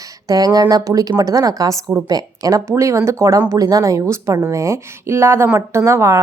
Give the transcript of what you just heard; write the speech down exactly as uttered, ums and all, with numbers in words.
தேங்காய் எண்ணெய் புளிக்கு மட்டும்தான் நான் காசு கொடுப்பேன். ஏன்னா புளி வந்து குடம் புளி தான் நான் யூஸ் பண்ணுவேன். இல்லாத மட்டும்தான் வா.